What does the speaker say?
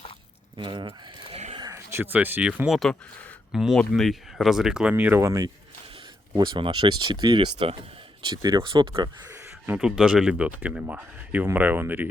Чи це CF Moto модний, розрекламірований. Ось вона, 6400, 400. Ну, тут даже лебедки нема. І в МРЕО не.